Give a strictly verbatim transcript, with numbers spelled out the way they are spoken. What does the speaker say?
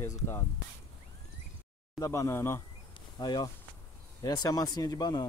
Resultado da banana, ó. Aí, ó. Essa é a massinha de banana.